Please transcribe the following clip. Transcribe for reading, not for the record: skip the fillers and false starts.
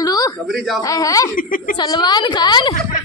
Salman Khan.